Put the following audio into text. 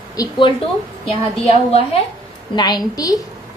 Equal to यहाँ दिया हुआ है 90।